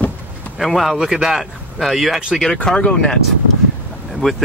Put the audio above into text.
And wow, look at that. You actually get a cargo net with